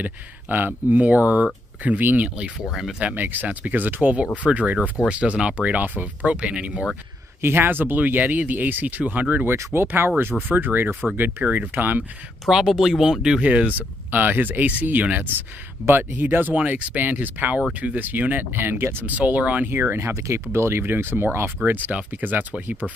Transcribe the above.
More conveniently for him, if that makes sense, because the 12-volt refrigerator, of course, doesn't operate off of propane anymore. He has a Bluetti, the AC200, which will power his refrigerator for a good period of time. Probably won't do his AC units, but he does want to expand his power to this unit and get some solar on here and have the capability of doing some more off-grid stuff, because that's what he prefers.